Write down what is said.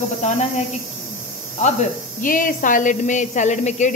बताना है कि अब ये सैलेड में।